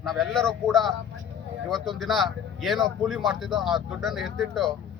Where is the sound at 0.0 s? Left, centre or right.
Centre.